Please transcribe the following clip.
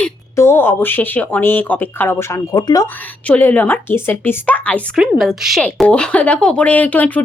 তো অবশেষে অনেক অপেক্ষার অবসান ঘটলো, চলে এলো আমার কেসার পিস্তা ice cream milkshake. তো দেখো ওপরে একটু।